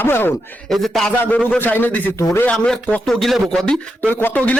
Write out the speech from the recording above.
এখন এই যে তাজা গরু গোশ আইনে দিছি তোরে, আমি আর কত গিলেবো কদি, তোর কত গিলে।